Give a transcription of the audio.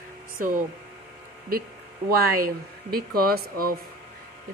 So, why? Because of